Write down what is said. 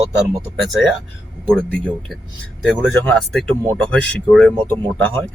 লতার মতো পেঁচাইয়া উপরের দিকে ওঠে। তো এগুলো যখন আস্তে একটু মোটা হয়, শিকড়ের মতো মোটা হয়।